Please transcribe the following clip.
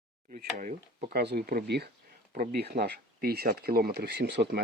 Включаю, показую пробіг. Пробіг наш 50 км 700 метрів.